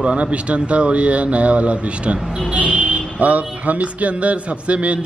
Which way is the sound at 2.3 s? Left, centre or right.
Right.